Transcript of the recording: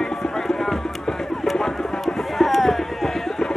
Right now.